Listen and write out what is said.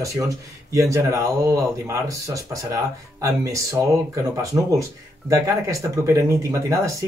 I en general el dimarts es passarà amb més sol que no pas núvols. De cara a aquesta propera nit i matinada sí.